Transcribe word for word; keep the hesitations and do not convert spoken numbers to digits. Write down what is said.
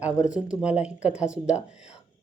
आवर्जून तुम्हाला ही कथासुद्धा.